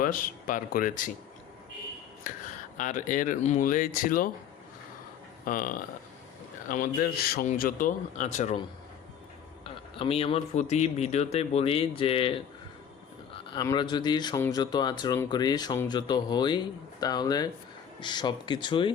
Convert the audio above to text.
পার করেছি। আর এর মূলেই ছিল আমাদের সংযত আচরণ। আমি আমার প্রতি ভিডিওতে বলি যে আমরা যদি সংযত আচরণ করি, সংযত হই, তাহলে সব কিছুই।